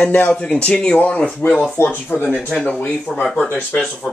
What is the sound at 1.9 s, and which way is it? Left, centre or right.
Speech, left.